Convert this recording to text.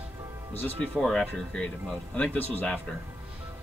Was this before or after creative mode? I think this was after.